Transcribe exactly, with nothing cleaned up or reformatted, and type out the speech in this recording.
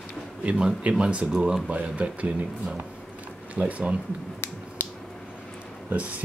Eight month, eight months ago uh, by a vet clinic. Now, lights on. The